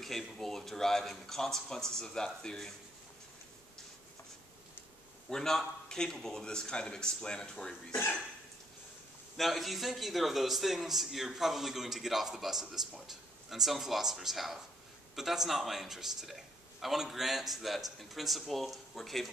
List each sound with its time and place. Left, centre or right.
0.0 s speech: centre
5.3 s speech: centre
7.9 s speech: left
9.4 s a man's voice: centre